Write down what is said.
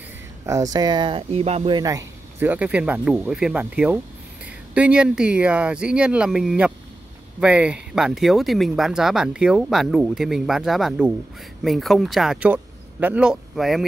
Xe i30 này giữa cái phiên bản đủ với phiên bản thiếu. Tuy nhiên thì dĩ nhiên là mình nhập về bản thiếu thì mình bán giá bản thiếu, bản đủ thì mình bán giá bản đủ, mình không trà trộn lẫn lộn. Và em nghĩ.